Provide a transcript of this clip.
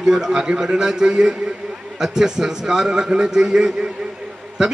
की ओर आगे बढ़ना चाहिए, अच्छे संस्कार रखने चाहिए। तभी।